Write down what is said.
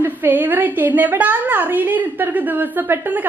Favourite ആയിരുന്നു. എവിടാന്ന് അറിയില്ല ഇത്രക്ക് ദിവസം പെട്ടെന്ന്.